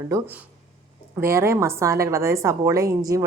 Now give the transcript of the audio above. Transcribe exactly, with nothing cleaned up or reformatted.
വേറെ മസാലകൾ, അതായത് സബോളയും ഇഞ്ചിയും.